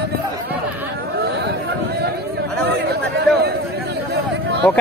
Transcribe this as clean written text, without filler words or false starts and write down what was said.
ఒక.